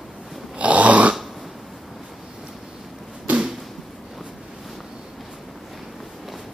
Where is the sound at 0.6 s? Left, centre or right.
Right.